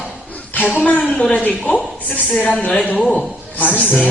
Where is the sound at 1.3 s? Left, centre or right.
Left.